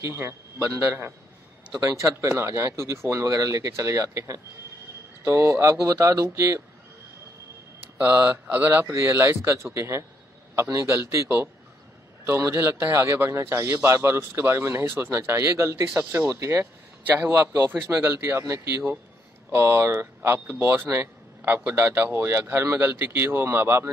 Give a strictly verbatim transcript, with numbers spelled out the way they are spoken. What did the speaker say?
हैं, बंदर हैं, तो कहीं छत पे ना आ जाएं क्योंकि फ़ोन वगैरह लेके चले जाते हैं। तो आपको बता दूं कि अगर आप रियलाइज़ कर चुके हैं अपनी गलती को तो मुझे लगता है आगे बढ़ना चाहिए, बार बार उसके बारे में नहीं सोचना चाहिए। गलती सबसे होती है, चाहे वो आपके ऑफिस में गलती आपने की हो और आपके बॉस ने आपको डांटा हो, या घर में गलती की हो, माँ बाप ने।